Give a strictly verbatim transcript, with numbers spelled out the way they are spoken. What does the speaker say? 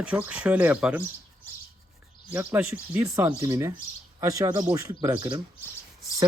Çok şöyle yaparım. Yaklaşık bir santimini aşağıda boşluk bırakırım.